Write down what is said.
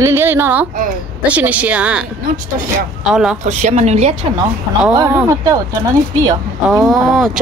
Li li nó nó. Đó là nó xía à. Nó chỉ tao xía. Ờ lọ. Tao xía mà nó liếc cho nó. Nó nó tao cho nó đi bia. Ờ.